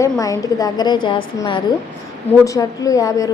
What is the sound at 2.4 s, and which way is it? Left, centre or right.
Speech, centre.